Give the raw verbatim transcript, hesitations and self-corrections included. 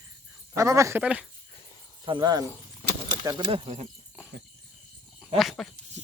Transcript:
ไปไปไปขึ้นไปเลย ท่านว่าเอาจักจันกันเด้อ ไปไป